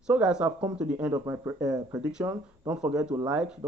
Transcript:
So guys, I've come to the end of my prediction. Don't forget to like, don't